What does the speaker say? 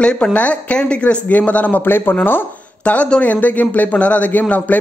Play பண்ண candy crush கேமை தான் நம்ம ப்ளே பண்ணணும். தலை தோனி எந்த கேம் ப்ளே பண்ணாரோ அந்த கேம் நான் ப்ளே.